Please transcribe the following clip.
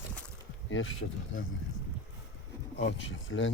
Jeszcze dodamy ocieplenie.